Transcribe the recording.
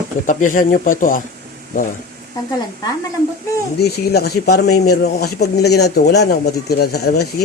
So, tapyasan nyo pa ito ah. Ba? Tanggalan pa, malambot na eh. Hindi, sige lang. Kasi para may meron ako. Kasi pag nilagay natin, wala na akong matitira sa... Ano ba? Sige.